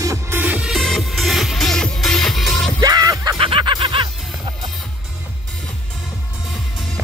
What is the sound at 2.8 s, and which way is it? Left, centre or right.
Music, right.